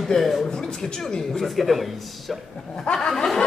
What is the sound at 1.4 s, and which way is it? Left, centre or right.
Speech, centre.